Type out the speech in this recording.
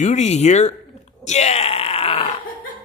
Judy here. Yeah!